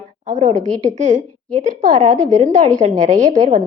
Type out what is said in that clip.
அவரோட வீட்டுக்கு எதிர்பாராத விருந்தாளிகள் நிறைய பேர்.